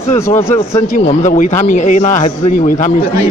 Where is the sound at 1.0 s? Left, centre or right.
Left.